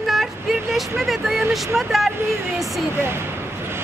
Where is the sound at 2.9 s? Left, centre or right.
Right.